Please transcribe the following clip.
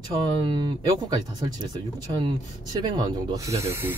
6천 에어컨까지 다 설치를 했어요. 6,700만 원 정도가 투자되었습니다.